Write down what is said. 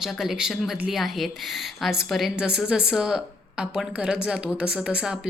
माझ्या कलेक्शनमधली आहेत. आजपर्यंत जसं जसं आपण करत जातो तसं तसं आपल्या.